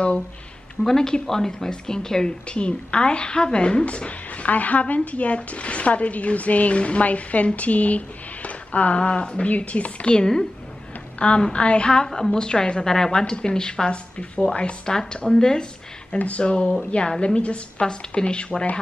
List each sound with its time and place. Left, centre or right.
0.8 s a woman's voice: centre; by 10.1 s left
10.1 s a woman's voice: centre
11.1 s a woman's voice: left
16.2 s a woman's voice: left